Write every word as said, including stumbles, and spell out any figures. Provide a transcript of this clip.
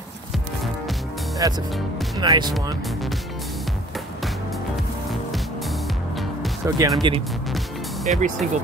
That's a nice one. So again, I'm getting every single